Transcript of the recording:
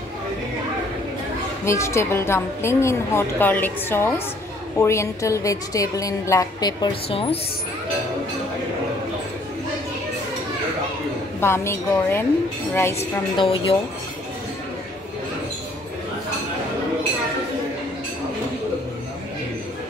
Vegetable dumpling in hot garlic sauce, oriental vegetable in black pepper sauce, bami goreng, rice from the yolk.